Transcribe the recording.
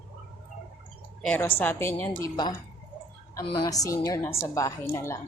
Pero sa atin yan, di ba? Ang mga senior nasa bahay na lang.